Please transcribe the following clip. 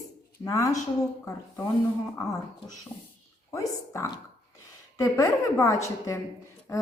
Нашого картонного аркушу. Ось так. Тепер ви бачите,